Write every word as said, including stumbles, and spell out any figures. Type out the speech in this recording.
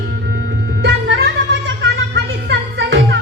त्या नराधमाच्या कानाखाली सनसनीत.